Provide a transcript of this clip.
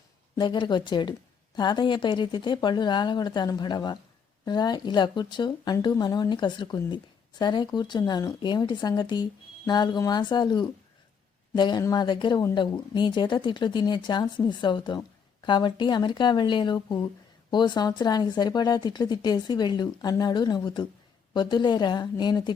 దగ్గరకు వచ్చాడు. తాతయ్య పేరెత్తితే పళ్ళు రాలగొడతాను భడవా, రా ఇలా కూర్చో అంటూ మనవణ్ణి కసురుకుంది. సరే కూర్చున్నాను. ఏమిటి సంగతి? 4 మాసాలు మా దగ్గర ఉండవు. నీ చేత తిట్లు తినే ఛాన్స్ మిస్ అవుతాం. కాబట్టి అమెరికా వెళ్లేలోపు ఓ సంవత్సరానికి సరిపడా తిట్లు తిట్టేసి వెళ్ళు అన్నాడు నవ్వుతూ. వద్దులేరా, నేను.